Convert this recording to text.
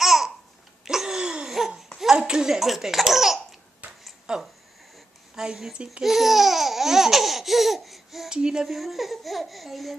A clever baby. Oh. I use it, is it? Do you love your mum? I love.